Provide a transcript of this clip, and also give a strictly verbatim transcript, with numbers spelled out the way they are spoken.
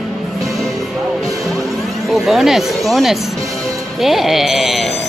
Oh, bonus, bonus. Yeah.